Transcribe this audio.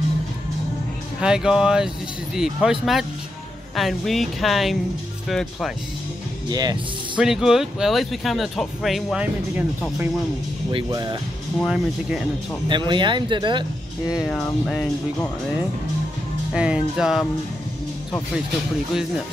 Hey guys, this is the post-match, and we came third place. Yes. Pretty good. Well, at least we came in the top three. We're aiming to get in the top three, weren't we? We were. We're aiming to get in the top three. And we aimed at it. Yeah, and we got there. And top three is still pretty good, isn't it?